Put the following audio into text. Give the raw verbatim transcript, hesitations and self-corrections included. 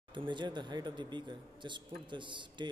To measure the height of the beaker, just put the tail.